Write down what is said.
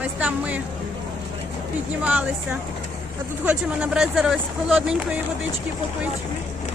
Ось там ми піднімалися. А тут хочемо набрати зараз холодненької водички попити.